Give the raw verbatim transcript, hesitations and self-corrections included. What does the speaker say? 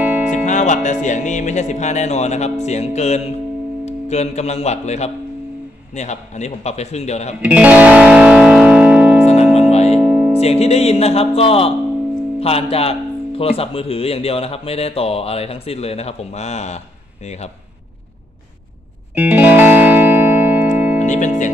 สิบห้า วัตต์แต่เสียงนี่ไม่ใช่ สิบห้า แน่นอนนะครับ เสียงเกิน เกินกำลังวัตต์เลยครับ เนี่ยครับ อันนี้ผมปรับไปครึ่งเดียวนะครับ สนั่นหวั่นไหว เสียงที่ได้ยินนะครับก็ ผ่านจากโทรศัพท์มือถืออย่างเดียวนะครับ ไม่ได้ต่ออะไรทั้งสิ้นเลยนะครับ ผมอ่านี่ครับ อันนี้เป็นเสียง